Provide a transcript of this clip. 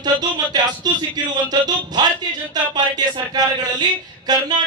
ಮತ್ತೆ ಅಸ್ತು ಸಿಕ್ಕಿರುವಂತದ್ದು ಭಾರತೀಯ ಜನತಾ ಪಾರ್ಟಿಯ ಸರ್ಕಾರಗಳಲ್ಲಿ. ಕರ್ನಾಟಕ.